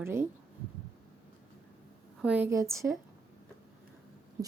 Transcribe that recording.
হয়ে গেছে।